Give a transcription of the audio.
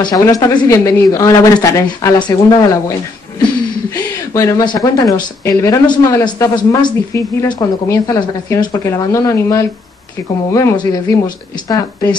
Masha, buenas tardes y bienvenido. Hola, buenas tardes. A la segunda de la buena. Bueno, Masha, cuéntanos, el verano es una de las etapas más difíciles cuando comienzan las vacaciones porque el abandono animal, que como vemos y decimos, está